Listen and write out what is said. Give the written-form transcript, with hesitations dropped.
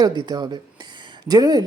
দিতে হবে। জেনারেলি।